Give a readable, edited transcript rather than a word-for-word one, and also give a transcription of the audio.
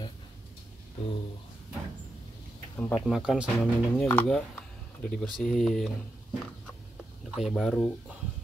Tuh. Tempat makan sama minumnya juga udah dibersihin, udah kayak baru.